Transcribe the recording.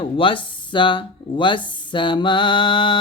ওয়াসসা, ওয়াসসামা।